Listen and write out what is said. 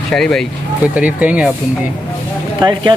शारी भाई, कोई तारीफ़ करेंगे आप उनकी? तारीफ क्या?